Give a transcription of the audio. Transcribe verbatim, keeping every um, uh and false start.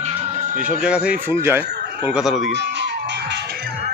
এইসব জায়গা থেকেই ফুল যায় কলকাতার ওদিকে।